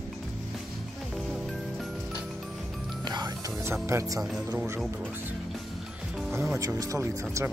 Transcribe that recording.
Jaj, to je za pecanje, druže, ubilo se. A nama će ovih stolica treba.